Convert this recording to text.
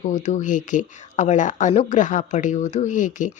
ಹೇಗೆ, ಅವಳ ಅನುಗ್ರಹ ಪಡೆಯುವುದು ಹೇಗೆ?